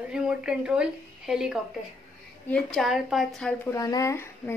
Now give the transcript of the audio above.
Remote control helicopter, ये 4-5 साल पुराना है।